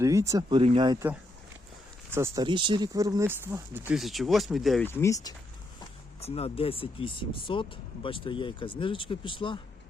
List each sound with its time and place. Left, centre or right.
0.0 s speech: centre
5.8 s speech: left